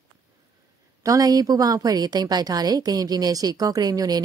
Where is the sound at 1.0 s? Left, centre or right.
Right.